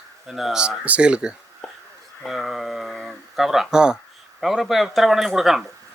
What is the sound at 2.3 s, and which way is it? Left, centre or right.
Speech, centre.